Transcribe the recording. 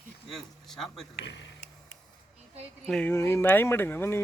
ಏ, ಶಾರ್ಪ್ ಐತ್ರಿ. ನಾಯಿ ಮಾಡೀನಿ ಅದನ್ನ.